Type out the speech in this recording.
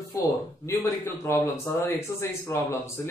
4 numerical problems, அதாவது exercise problems.